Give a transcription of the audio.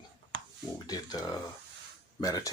When we did the meditation.